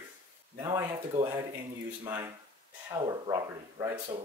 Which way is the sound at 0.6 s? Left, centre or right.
Centre.